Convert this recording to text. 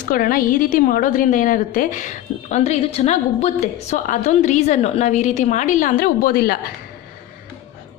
ಕೊಡೋಣ. ಈ ರೀತಿ ಮಾಡೋದ್ರಿಂದ ಏನಾಗುತ್ತೆ ಅಂದರೆ ಇದು ಚೆನ್ನಾಗಿ ಉಬ್ಬುತ್ತೆ. ಸೊ ಅದೊಂದು ರೀಸನ್ನು, ನಾವು ಈ ರೀತಿ ಮಾಡಿಲ್ಲ ಅಂದರೆ ಉಬ್ಬೋದಿಲ್ಲ.